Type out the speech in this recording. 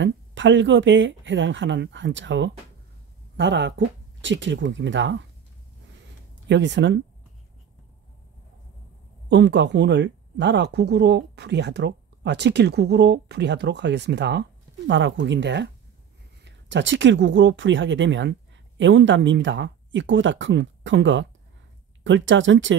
8급에 해당하는 한자어 나라국 지킬국입니다. 여기서는 음과 훈을 나라국으로 풀이하도록, 지킬국으로 풀이하도록 하겠습니다. 나라국인데, 자, 지킬국으로 풀이하게 되면 애운단미입니다. 입구보다 큰 것, 글자 전체.